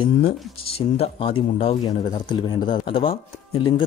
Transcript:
എന്ന് ചിന്ത ആദ്യം ഉണ്ടാവുകയാണ് യഥാർത്ഥത്തിൽ വേണ്ടത്. അഥവാ ലിംഗ.